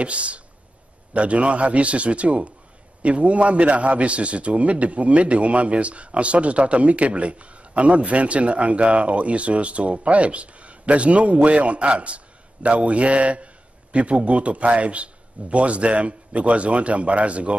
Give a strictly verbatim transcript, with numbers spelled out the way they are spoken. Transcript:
That do not have issues with you. If human beings have issues with you, meet the, meet the human beings and sort it out amicably and not venting anger or issues to pipes. There's no way on earth that we hear people go to pipes, bust them because they want to embarrass the government.